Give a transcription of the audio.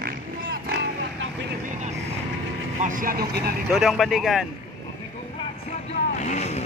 Ng Pilipinas. Masyadong ginaling. Dodong Bandigan. Okay, congrats.